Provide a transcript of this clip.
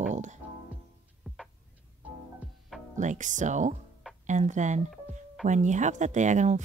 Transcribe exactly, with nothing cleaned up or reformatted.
Like so. And then when you have that diagonal